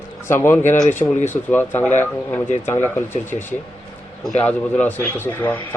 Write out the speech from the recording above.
सांभाळून घेणारी अशी मुलगी सुचवा, चांगल्या म्हणजे चांगल्या कल्चरची अशी कुठे आजूबाजूला असेल तर सुचवा.